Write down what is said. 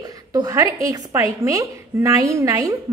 तो हर एक स्पाइक में 9 9।